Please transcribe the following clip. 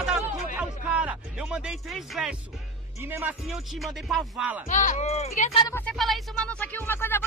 Contra o cara, eu mandei 3 versos. E mesmo assim eu te mandei pra vala. Ah, engraçado você falar isso, mano, só que uma coisa.